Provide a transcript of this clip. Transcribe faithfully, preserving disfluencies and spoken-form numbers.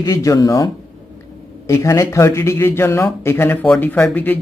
ডিগ্রির জন্য, এখানে থার্টি ডিগ্রির জন্য, এখানে ফর্টি ফাইভ ডিগ্রির।